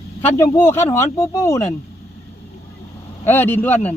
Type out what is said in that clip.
คันชมพู่คันหอนปู้ปู้นั่น เออดินด้วนนั่น